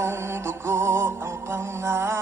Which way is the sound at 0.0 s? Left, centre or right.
Right.